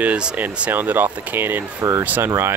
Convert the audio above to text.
And sounded off the cannon for sunrise.